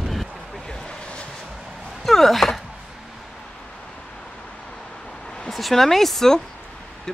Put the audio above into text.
Jesteśmy na miejscu.